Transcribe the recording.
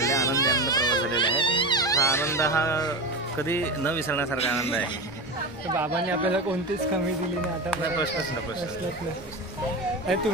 आनंदी आनंद प्रवास झालेला आहे. हा आनंद हा कधी न विसरण्यासारखा आनंद आहे. बाबांनी आपल्याला कोणतीच कमी दिली नाही आता. नाही, प्रश्नच नाही, प्रश्न. प्रश्नच नाही. आणि.